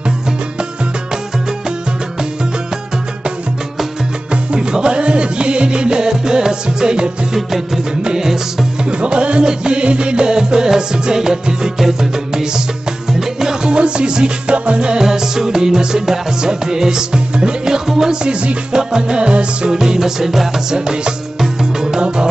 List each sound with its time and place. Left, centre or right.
4.6 s music: right
5.0 s music: right
7.3 s music: centre
8.0 s music: right
9.0 s music: right
13.7 s music: right
15.0 s music: centre; by 19.7 s right
19.7 s music: right
21.9 s music: right